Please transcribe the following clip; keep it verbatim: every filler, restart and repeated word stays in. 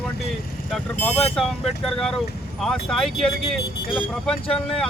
Doctor Babasaheb Ambedkar గారు ఆ స్థాయికి ఎదిగి ఇలా ప్రపంచాన్నే.